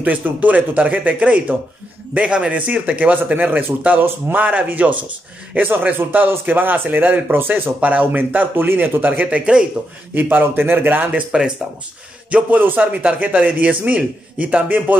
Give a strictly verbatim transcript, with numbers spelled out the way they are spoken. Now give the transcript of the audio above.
Tu estructura de tu tarjeta de crédito, déjame decirte que vas a tener resultados maravillosos. Esos resultados que van a acelerar el proceso para aumentar tu línea de tu tarjeta de crédito y para obtener grandes préstamos. Yo puedo usar mi tarjeta de diez mil y también puedo